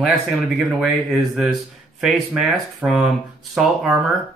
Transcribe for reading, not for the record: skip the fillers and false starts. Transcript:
Last thing I'm going to be giving away is this face mask from SaltArmor.